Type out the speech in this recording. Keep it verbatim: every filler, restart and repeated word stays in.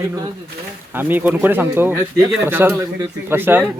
आम्ही कोण कोणी सांगतो, प्रशांत, प्रशांत.